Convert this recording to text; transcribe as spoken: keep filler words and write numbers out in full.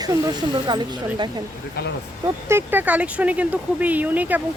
সুন্দর সুন্দর কালেকশন দেখেন। কালার আছে। প্রত্যেকটা কালেকশনই কিন্তু খুবই ইউনিক এবং।